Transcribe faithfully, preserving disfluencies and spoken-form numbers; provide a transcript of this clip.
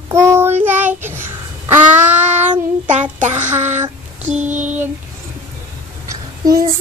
Kulay ang tatahakin.